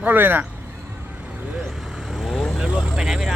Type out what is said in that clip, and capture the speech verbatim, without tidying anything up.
เขาเลยนะ โอ้ แล้วรถมันไปไหนไม่ได้